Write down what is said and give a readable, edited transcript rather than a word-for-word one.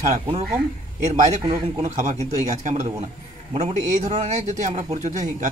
ছাড়া কোনো রকম এর বাইরে কোনো রকম কোনো খাবার কিন্তু এই গাছকে আমরা দেবো না। মোটামুটি এই ধরনের যদি আমরা পরিচর্যা এই গাছ।